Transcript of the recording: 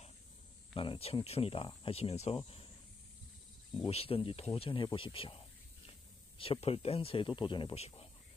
나는 청춘이다 하시면서 무엇이든지 도전해 보십시오. 셔플 댄스에도 도전해 보시고.